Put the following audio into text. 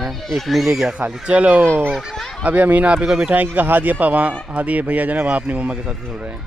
एक मिल गया खाली। चलो अभी हम हिना आप को बिठाएंगे कि हादी वहाँ, हादी भैया जो है वहाँ अपनी मम्मा के साथ खेल रहे हैं।